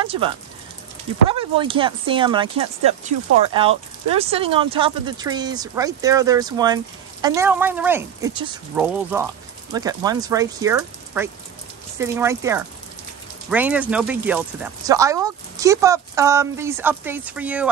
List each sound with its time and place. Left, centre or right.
0.0 s speech: centre
1.3 s speech: centre